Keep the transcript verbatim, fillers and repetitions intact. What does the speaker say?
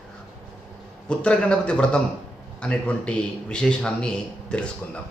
పుత్ర గణపతి వ్రతం అనేటువంటి విశేషాన్ని తెలుసుకుందాం.